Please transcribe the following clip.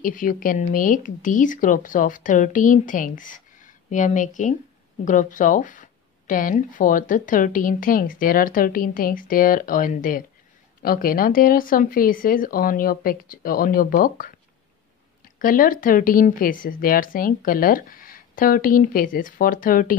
If you can make these groups of 13 things. We are making groups of 10 for the 13 things. There are 13 things there and there. Okay, now there are some faces on your picture, on your book. Color 13 faces. They are saying color 13 faces for 13.